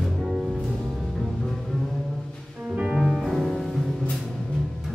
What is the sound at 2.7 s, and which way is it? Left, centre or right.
Music, centre.